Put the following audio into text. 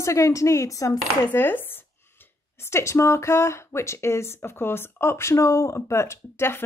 Also going to need some scissors, stitch marker, which is of course optional, but definitely.